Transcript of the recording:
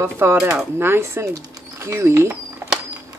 All thawed out, nice and gooey.